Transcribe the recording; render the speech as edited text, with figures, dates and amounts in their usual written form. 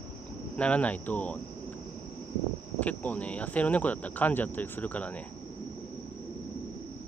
ならないと、結構ね、野生の猫だったら噛んじゃったりするからね。